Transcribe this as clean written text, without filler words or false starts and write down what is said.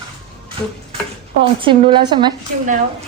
ลองชิมดูแล้วใช่ไหม ชิมแล้ว